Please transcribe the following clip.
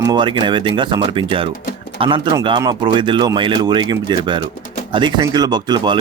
అమ్మవారికి నైవేద్యంగా సమర్పించారు. అనంతరం గ్రామ పురవీధుల్లో మహిళలు ఊరేగింపు జరిపారు. అధిక సంఖ్యలో భక్తులు పాల్గొని.